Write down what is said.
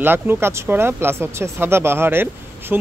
লাকনো কাজ করা প্লাস হচ্ছে সাদা বাহারের।